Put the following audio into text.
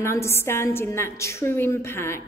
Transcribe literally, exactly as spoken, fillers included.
And understanding that true impact.